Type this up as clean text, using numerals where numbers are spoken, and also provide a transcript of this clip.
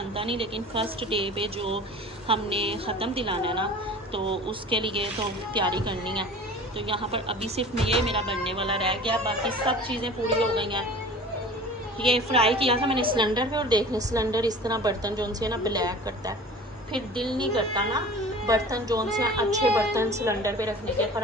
बनता नहीं, लेकिन फर्स्ट डे पे जो हमने ख़त्म दिलाना है ना, तो उसके लिए तो तैयारी करनी है। तो यहाँ पर अभी सिर्फ ये मेरा बनने वाला रह गया, बाकी सब चीज़ें पूरी हो गई हैं। ये फ्राई किया था मैंने सिलेंडर पे, और देख लें सिलेंडर इस तरह बर्तन जो से ना ब्लैक करता है, फिर दिल नहीं करता ना बर्तन जो से अच्छे बर्तन सिलेंडर पे रखने के।